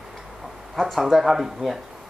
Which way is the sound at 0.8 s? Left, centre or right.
Centre.